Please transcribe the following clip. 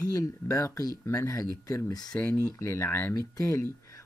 باقي منهج الترم الثاني للعام التالي.